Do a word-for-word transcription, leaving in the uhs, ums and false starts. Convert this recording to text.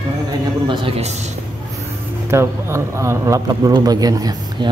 Kainnya pun basah guys. Kita lap-lap dulu bagiannya.